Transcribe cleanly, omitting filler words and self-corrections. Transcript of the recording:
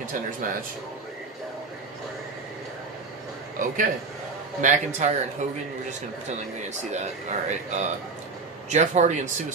Contenders match. Okay. McIntyre and Hogan, we're just going to pretend like we didn't see that. Alright, Jeff Hardy and Sue.